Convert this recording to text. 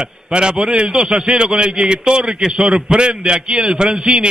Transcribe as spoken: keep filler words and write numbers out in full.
Para poner el dos a cero con el que Torque sorprende aquí en el Franzini.